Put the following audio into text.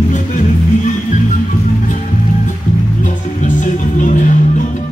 Perfil. Los meseros floreando.